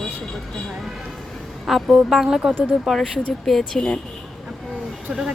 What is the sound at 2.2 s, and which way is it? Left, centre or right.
Speech, centre.